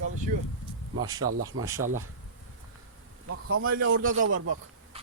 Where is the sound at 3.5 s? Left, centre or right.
Right.